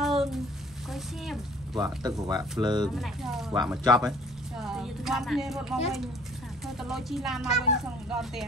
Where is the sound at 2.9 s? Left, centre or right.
Centre.